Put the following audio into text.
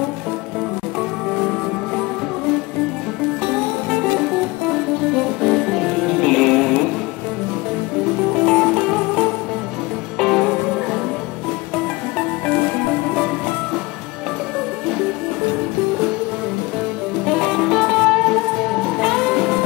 (no speech)